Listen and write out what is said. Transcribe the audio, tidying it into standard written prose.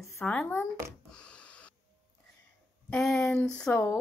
Silent. And so